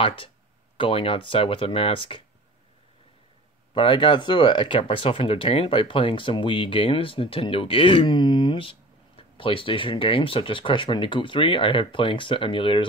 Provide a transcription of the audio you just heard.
Going outside with a mask. But I got through it. I kept myself entertained by playing some Wii games, Nintendo games, PlayStation games such as Crash Bandicoot 3. I have playing some emulators.